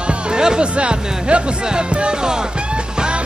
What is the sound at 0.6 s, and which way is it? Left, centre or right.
Speech, right.